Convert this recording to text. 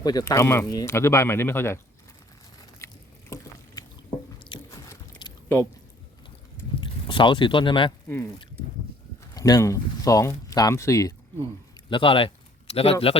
ก็จะตั้ง เอามา อย่างนี้ อธิบายใหม่นี่ไม่เข้าใจ จบ เสาสี่ต้นใช่ไหม อืม หนึ่งสองสามสี่ อืม แล้วก็อะไร แล้วก็